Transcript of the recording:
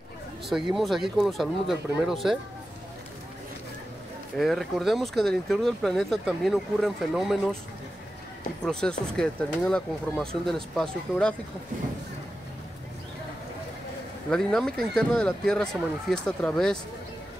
Seguimos aquí con los alumnos del primero C. Recordemos que del interior del planeta también ocurren fenómenos y procesos que determinan la conformación del espacio geográfico. La dinámica interna de la Tierra se manifiesta a través